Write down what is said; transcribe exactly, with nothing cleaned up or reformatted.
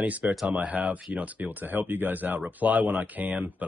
Any spare time I have, you know, to be able to help you guys out, reply when I can, but